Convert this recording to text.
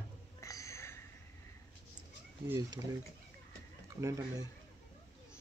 Hii haitolewi. Unaenda naye.